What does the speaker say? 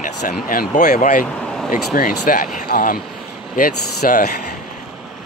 And boy, have I experienced that. It's